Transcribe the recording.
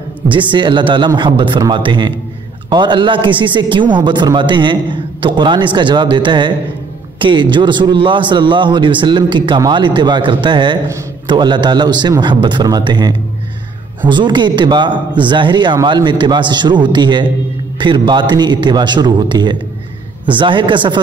जिससे अल्लाह ताला मोहब्बत फ़रमाते हैं। और अल्लाह किसी से क्यों मोहब्बत फ़रमाते हैं, तो कुरान इसका जवाब देता है कि जो रसूलुल्लाह सल्लल्लाहु अलैहि वसल्लम की कमाल इत्तिबा करता है तो अल्लाह ताला उससे मोहब्बत फ़रमाते हैं। हुज़ूर की इत्तिबा ज़ाहिरी आमाल में इत्तिबा से शुरू होती है, फिर बातिनी इत्तिबा शुरू होती है। ज़ाहिर का सफ़र।